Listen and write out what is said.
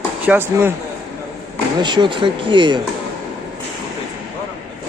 Сейчас мы насчет хоккея.